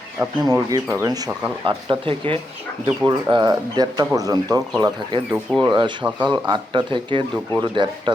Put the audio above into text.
আপনি মুরগি পাবেন সকাল 8টা থেকে দুপুর 1:30 পর্যন্ত খোলা থাকে। সকাল 8টা থেকে দুপুর 1:30।